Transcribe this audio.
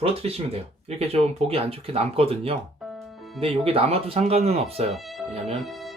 부러뜨리시면 돼요. 이렇게 좀 보기 안 좋게 남거든요. 근데 이게 남아도 상관은 없어요. 왜냐면